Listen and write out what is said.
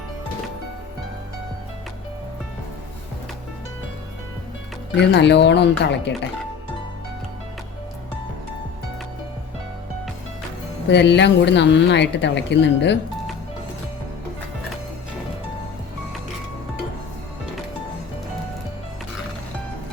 ഇത് നല്ലോണം ഒന്ന് തിളയ്ക്കട്ടെ. അപ്പോൾ ഇതെല്ലാം കൂടി നന്നായിട്ട് തിളയ്ക്കുന്നുണ്ട്.